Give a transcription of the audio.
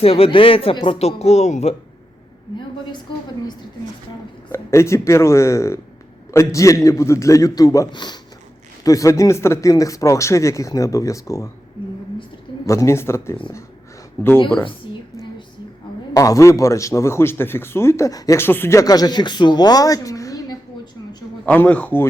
Ведеться протоколом. Не обов'язково в адміністративних справах фіксація. Эти первые отдельні будуть для Ютуба. Тобто в адміністративних справах, ще в яких не обов'язково? Ну, в адміністративних. В адміністративних. Добре. Не у всіх, не у всіх, але А, виборочно, ви хочете фіксуєте? Якщо суддя каже Ні, якщо фіксувати, хочемо, ні, не хочемо. Чого а ми хочемо.